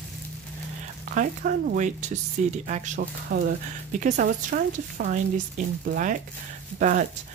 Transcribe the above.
I can't wait to see the actual color because I was trying to find this in black, but